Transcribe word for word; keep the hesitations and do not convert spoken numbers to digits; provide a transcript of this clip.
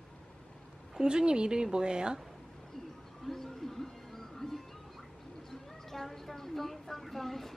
공주님 이름이 뭐예요? 경성 똥똥똥.